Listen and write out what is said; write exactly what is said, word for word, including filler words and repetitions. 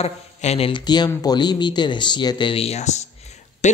en el tiempo límite de siete días.